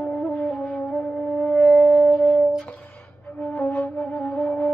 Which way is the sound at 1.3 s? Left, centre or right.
Left.